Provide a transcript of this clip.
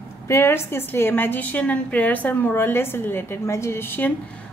Prayers किस लिए? Magician and prayers are more or less related. Magician.